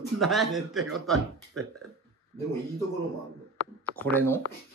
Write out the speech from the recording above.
何やねんってことって。でもいいところもあるの。これの？